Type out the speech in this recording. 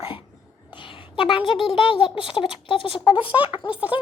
Yabancı dilde 72,5 geçmişim. Öbür şey 68.